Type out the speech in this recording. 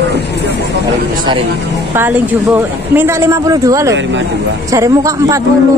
Paling besar ini. Paling jumbo. Minta 52 loh. 52. Jari muka 40.